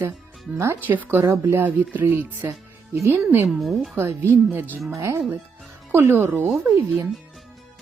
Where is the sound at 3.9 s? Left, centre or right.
Right.